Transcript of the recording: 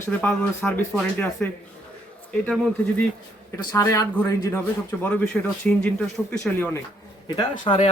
সাথে 5 বছর service warranty আছে। এটার মধ্যে যদি এটা 8.5 ঘোড়া ইঞ্জিন হবে। সবচেয়ে বড় বিষয়টা হচ্ছে ইঞ্জিনটা শক্তিশালী অনেক। এটা সাড়ে